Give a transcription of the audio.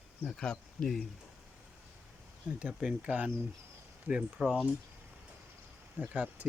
นะครับ นี่ อาจจะเป็นการเตรียมพร้อม นะครับ